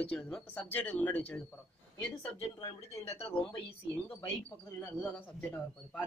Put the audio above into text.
வச்சு எழுதணும். இப்போ சப்ஜெக்ட் முன்னாடி வச்சு எழுத போகிறோம். எது சப்ஜெக்ட் கண்டுபிடிக்க இந்த இடத்துல ரொம்ப ஈஸி. எங்க பைக் பக்கத்துல என்ன இருக்குதோ அதான் சப்ஜெக்டாக வரப்போகுது. பாருங்க.